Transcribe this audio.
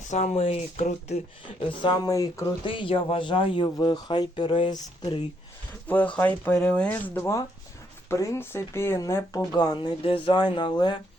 Самий крутий, я вважаю, в HyperOS 3. В HyperOS 2, в принципі, непоганий дизайн, але.